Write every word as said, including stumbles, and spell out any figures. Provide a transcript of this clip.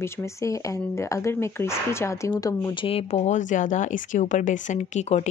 बीच में से। एंड अगर मैं क्रिस्पी चाहती हूँ तो मुझे बहुत ज़्यादा इसके ऊपर बेसन की कोटिंग।